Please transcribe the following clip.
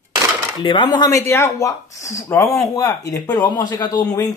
Le vamos a meter agua, lo vamos a jugar y después lo vamos a secar todo muy bien.